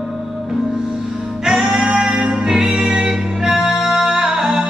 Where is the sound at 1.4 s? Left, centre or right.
Centre.